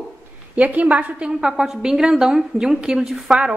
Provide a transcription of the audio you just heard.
E aqui embaixo tem um pacote bem grandão de 1 quilo de farofa.